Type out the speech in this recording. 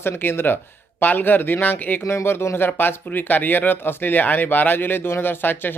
केंद्र पालघर दिनांक 1 नोव्हेंबर 2005 पूर्वी कार्यरत असलेल्या आणि 12 जुलै 2007च्या.